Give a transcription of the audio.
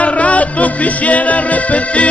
Rato quisiera repetir.